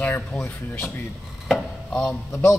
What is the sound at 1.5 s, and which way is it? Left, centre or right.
Chopping, centre.